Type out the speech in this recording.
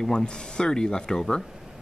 130 left over.